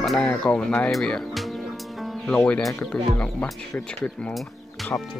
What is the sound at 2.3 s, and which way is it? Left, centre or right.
Speech, centre.